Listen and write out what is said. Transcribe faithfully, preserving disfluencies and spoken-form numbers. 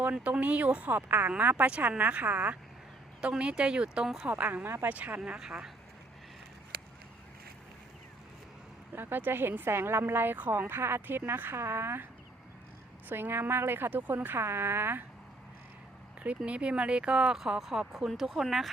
นตรงนี้อยู่ขอบอ่างมาประชันนะคะ ตรงนี้จะอยู่ตรงขอบอ่างมาประชันนะคะ แล้วก็จะเห็นแสงลำไรของพระอาทิตย์นะคะ สวยงามมากเลยค่ะทุกคนค่ะ คลิปนี้พี่มารีก็ขอขอบคุณทุกคนนะคะ